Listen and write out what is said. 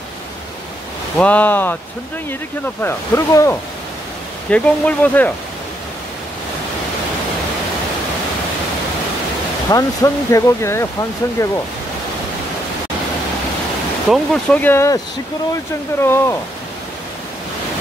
와, 천정이 이렇게 높아요. 그리고 계곡물 보세요. 환선계곡이네요. 환선계곡. 동굴 속에 시끄러울 정도로.